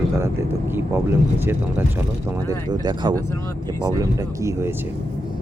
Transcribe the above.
কলকাতাতে। তো কী প্রবলেম হয়েছে তোমরা চলো, তোমাদেরকেও দেখাবো যে প্রবলেমটা কী হয়েছে।